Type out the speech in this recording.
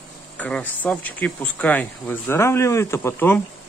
Красавчики, пускай выздоравливают, а потом